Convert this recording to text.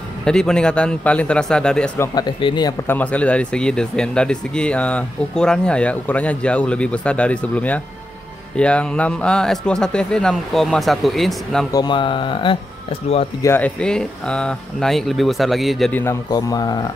Jadi peningkatan paling terasa dari S24 FE ini yang pertama sekali dari segi desain, dari segi ukurannya ya, ukurannya jauh lebih besar dari sebelumnya. Yang S21 FE 6,1 inch, S23 FE naik lebih besar lagi jadi 6,